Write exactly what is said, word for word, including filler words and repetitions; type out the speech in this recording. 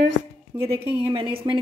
ये देखें, ये मैंने इसमें।